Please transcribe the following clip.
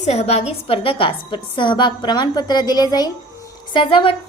सहभागी स्पर्धकास सहभाग प्रमाणपत्र दिले जाईल. सजावट.